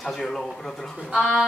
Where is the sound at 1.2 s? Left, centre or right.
Centre.